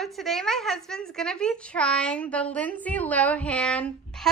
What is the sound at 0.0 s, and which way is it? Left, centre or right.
A woman's voice, centre.